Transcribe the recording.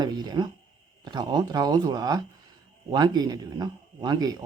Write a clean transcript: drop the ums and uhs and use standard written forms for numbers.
နဲ့ပဲရေးတယ်နော်1000 ohm 1000 ohm ဆိုတာ 1K နဲ့တူတယ်နော် 1K.